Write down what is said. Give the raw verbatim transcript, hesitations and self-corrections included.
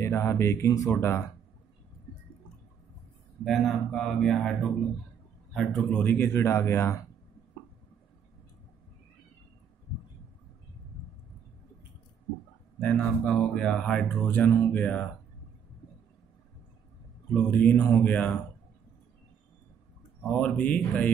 ये रहा baking soda. Then आपका आ गया hydro hydrochloric acid आ गया। Then आपका हो गया हाइड्रोजन हो गया, क्लोरीन हो गया, और भी कई।